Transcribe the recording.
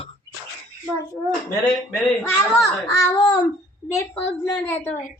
બસ. મેરે મેરે. આવો આવો, બે પગ ન રહેતો હોય.